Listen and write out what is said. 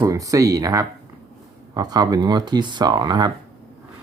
04 นะครับ ก็เข้าเป็นงวดที่ 2 นะครับ